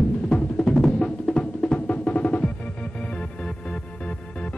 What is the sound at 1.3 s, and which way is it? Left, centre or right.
Music, centre.